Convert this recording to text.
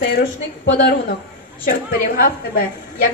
Цей рушник подарунок, що зберігав тебе як.